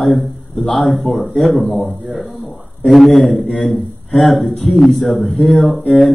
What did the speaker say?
Life forevermore. Yes. Amen. And have the keys of hell and